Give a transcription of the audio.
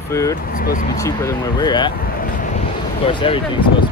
Food. It's supposed to be cheaper than where we're at. Of course, everything's supposed to